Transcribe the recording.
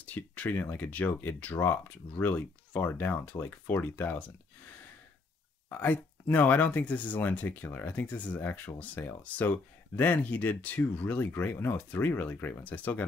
Treating it like a joke, it dropped really far down to like 40,000. No, I don't think this is lenticular. I think this is actual sales. So then he did two really great, no, three really great ones. I still got